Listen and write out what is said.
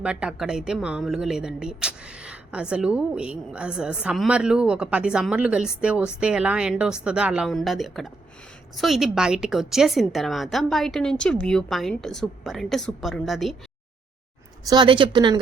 But అక్కడైతే మామూలుగా లేదండి. అసలు సమ్మర్లు ఒక 10 సమ్మర్లు కలిస్తే వస్తే ఎలా ఎండ వస్తుందో అలా ఉండదు అక్కడ. సో ఇది బయటికి వచ్చేసిన తర్వాత బయట నుంచి view point super అంటే సూపర్ ఉండదు. సో అదే చెప్తున్నాను.